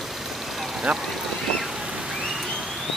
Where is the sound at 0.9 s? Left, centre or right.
Right.